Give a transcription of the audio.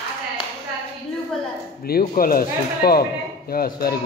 Blue color. Blue color, super. Yes, very good.